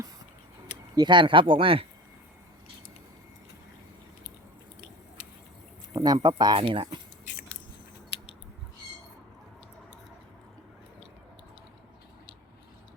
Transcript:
ขี้ข้านขับออกมา น้ำประปานี่แหละ